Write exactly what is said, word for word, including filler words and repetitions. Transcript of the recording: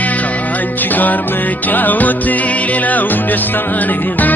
ከአንቺ ጋር መጫወት ሌላው ደስታ ነው።